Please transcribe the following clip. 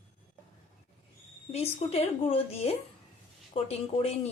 বিস্কুটের গুঁড়ো দিয়ে কোটিং করে।